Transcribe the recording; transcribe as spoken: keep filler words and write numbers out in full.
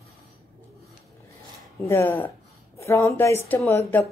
The from the stomach the